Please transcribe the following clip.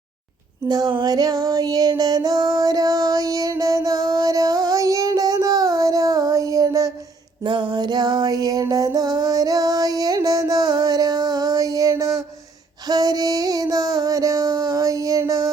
Narayana Narayana Narayana Narayana Narayana Narayana Narayana Hare Narayana.